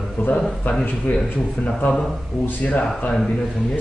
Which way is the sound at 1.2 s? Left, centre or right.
Left.